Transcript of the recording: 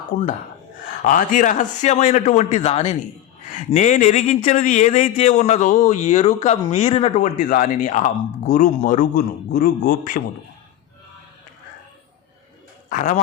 కాకుండా అతి రహస్యమైనటువంటి దానిని, నేను ఎరిగించినది ఏదైతే ఉన్నదో ఎరుక మీరినటువంటి దానిని, ఆ గురు మరుగును, గురు గోప్యమును.